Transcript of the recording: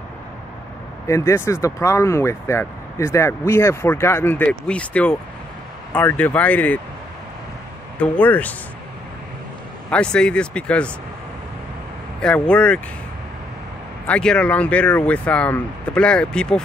And this is the problem with that, is that we have forgotten that we still are divided the worst. I say this because at work, I get along better with the black people.